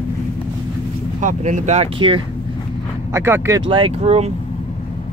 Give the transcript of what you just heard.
Popping in the back here. I got good leg room.